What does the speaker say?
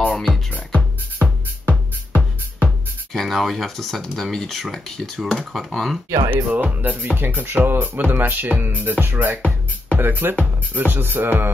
Our MIDI track. Okay, now you have to set the MIDI track here to record on. We are able that we can control with the Maschine the track, the clip, which is